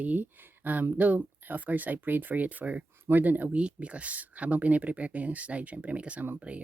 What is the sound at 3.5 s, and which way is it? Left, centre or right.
Speech, right.